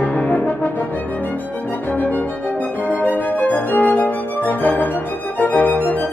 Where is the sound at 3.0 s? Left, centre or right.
Left.